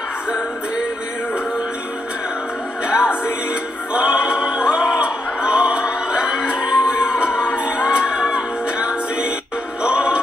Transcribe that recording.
Someday we'll run you down, down till you fall. And they will run you down, down till you fall.